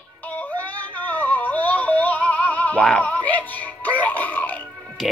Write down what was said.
Oh, hell no. Wow. Bitch.